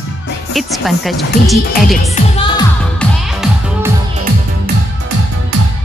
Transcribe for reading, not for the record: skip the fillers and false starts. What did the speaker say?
It's Pankaj PG Edits.